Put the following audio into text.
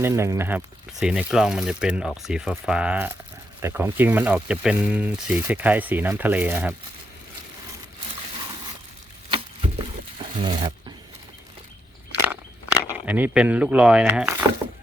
นิดหนึ่งนะครับ สีในกล้องมันจะเป็นออกสีฟ้าๆแต่ของจริงมันออกจะเป็นสีคล้ายๆ สีน้ำทะเลนะครับ นี่ครับ อันนี้เป็นลูกลอยนะฮะ